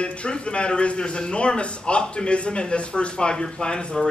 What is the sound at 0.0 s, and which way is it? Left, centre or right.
A man's voice, left.